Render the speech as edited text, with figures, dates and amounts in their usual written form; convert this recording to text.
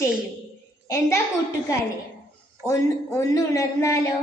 ചെയ്യും. എന്താ കൂട്ടുകാരെ, ഒന്നുണർന്നാലോ?